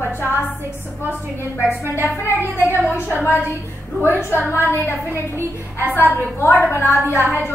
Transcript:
50 six, first Indian batsman. Definitely देखिए मोहित शर्मा जी, रोहित शर्मा ने definitely ऐसा रिकॉर्ड बना दिया है जो।